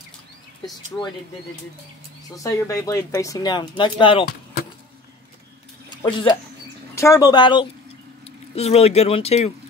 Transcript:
Destroyed it. So set your Beyblade facing down. Next battle. Which is that? Turbo battle. This is a really good one too.